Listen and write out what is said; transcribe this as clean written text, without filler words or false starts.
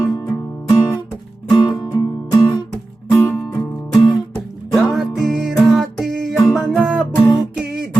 Dati-rati ang mga bukid.